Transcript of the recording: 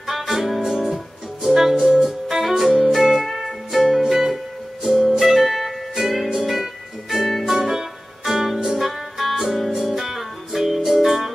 (no speech)